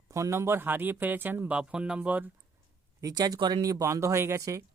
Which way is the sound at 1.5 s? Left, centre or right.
Centre.